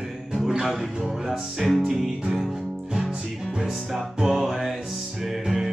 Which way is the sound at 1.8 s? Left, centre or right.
Centre.